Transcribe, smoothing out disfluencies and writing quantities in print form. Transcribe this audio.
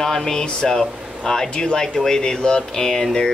On me, so I do like the way they look, and they're